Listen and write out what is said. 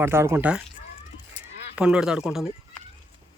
వాడితో ఆడుకుంటా, పండు వాడితో ఆడుకుంటుంది.